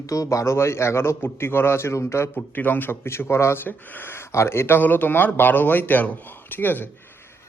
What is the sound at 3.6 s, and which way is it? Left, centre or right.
Speech, left.